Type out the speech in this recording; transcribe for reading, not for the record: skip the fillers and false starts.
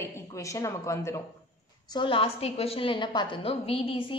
Equation நமக்கு வந்துடும். So last ஈக்குவேஷனில் என்ன பார்த்துருந்தோம்? VDC.